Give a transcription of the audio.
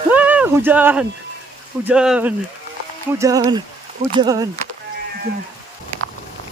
Ah, hujan, hujan, hujan, hujan, hujan.